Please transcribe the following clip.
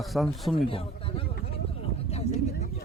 낙산 수미봉.